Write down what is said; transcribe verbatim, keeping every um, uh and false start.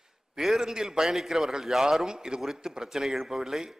பேருந்தில் பயணிக்கிறவர்கள் யாரும் இது குறித்து பிரச்சனை எழுப்பவில்லை.